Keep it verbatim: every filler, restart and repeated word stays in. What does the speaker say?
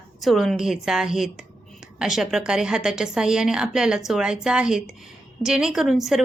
चोळून घ्यायचा आहेत. अशा प्रकारे हाताच्या साहाय्याने आपल्याला चोळायचं आहेत, जेणेकरून सर्व.